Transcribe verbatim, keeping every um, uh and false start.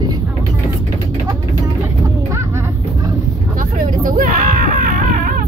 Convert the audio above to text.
Nachher wieder so.